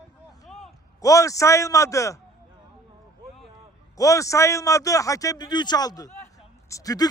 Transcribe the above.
Gol sayılmadı. Gol sayılmadı. Hakem düdüğü çaldı. Düdük.